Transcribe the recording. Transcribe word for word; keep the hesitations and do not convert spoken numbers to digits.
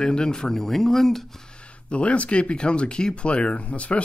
Stand-in for New England? The landscape becomes a key player, especially.